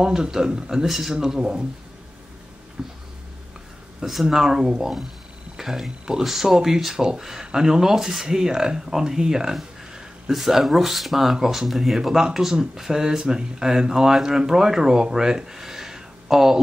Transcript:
Ordered them, and this is another one. That's a narrower one, okay, but they're so beautiful. And you'll notice here, on here, there's a rust mark or something here, but that doesn't faze me. I'll either embroider over it or